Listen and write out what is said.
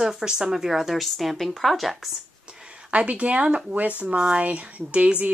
For some of your other stamping projects. I began with my Daisy.